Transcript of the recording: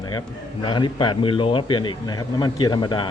นะครับแล้วคันนี้80,000โลก็เปลี่ยนอีกนะครับน้ำมันเกียร์ธรรมดา